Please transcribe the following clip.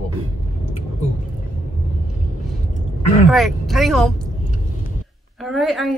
Ooh. All right, heading home. All right, I